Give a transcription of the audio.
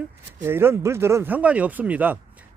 이런 물들은 상관이 없습니다.